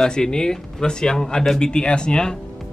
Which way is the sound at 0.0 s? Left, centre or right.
Centre.